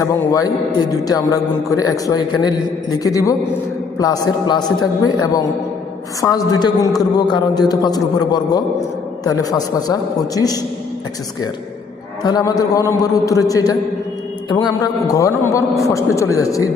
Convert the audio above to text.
এবং ওয়াই এই দুইটা আমরা গুণ করে এক্স ওয়াই এখানে লিখে দিব, প্লাসের প্লাসে থাকবে এবং পাঁচ দুইটা গুণ করব, কারণ যেহেতু পাঁচের উপরে বর্গ, তাহলে পাঁচ পাঁচা 25 এক্স স্কোয়ার। তাহলে আমাদের গ নম্বর উত্তর হচ্ছে এটা। এবং আমরা ঘ নম্বর প্রশ্নে চলে যাচ্ছি।